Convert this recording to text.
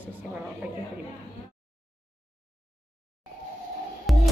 Каких-либо.